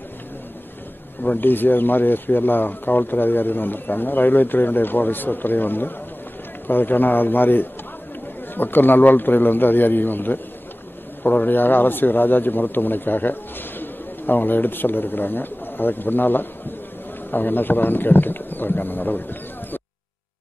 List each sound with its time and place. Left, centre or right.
1.2 s speech: left